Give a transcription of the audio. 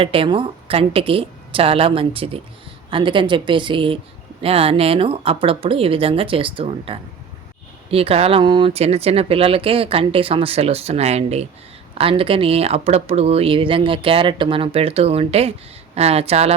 ఏమో కంటికి చాలా మంచిది. అందుకని చెప్పేసి నేను అప్పుడప్పుడు ఈ విధంగా చేస్తూ ఉంటాను. ఈ కాలం చిన్న చిన్న పిల్లలకే కంటి సమస్యలు వస్తున్నాయండి. అందుకని అప్పుడప్పుడు ఈ విధంగా క్యారెట్ మనం పెడుతూ ఉంటే చాలా.